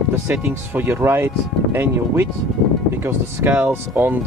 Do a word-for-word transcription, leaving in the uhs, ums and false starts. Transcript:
The settings for your rate and your width, because the scales on